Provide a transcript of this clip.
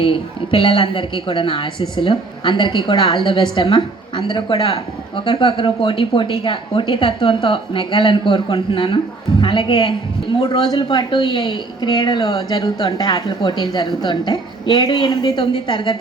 పిల్లలందరికీ కూడా నా ఆశీస్సులు. అందరికీ కూడా all the best అమ్మా. అందరూ కూడా ఒకరికొకరు పోటీ పోటీగా పోటీతత్వంతో నెగ్గాలని కోరుకుంటున్నాను. అలాగే 3 రోజుల పాటు ఈ క్రీడలు జరుగుతూ ఉంటాయి, ఆటల పోటీలు జరుగుతూ ఉంటాయి. 7, 8, 9 తరగతి.